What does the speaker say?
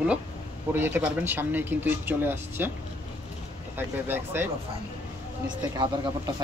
পরে যেতে পারবেন। সামনেই কিন্তু ঈদ চলে আসছে। এটা থাকবে ব্যাক সাইড, নিচ থেকে হাতার কাপড়টা।